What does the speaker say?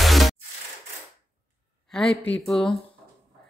Hi people.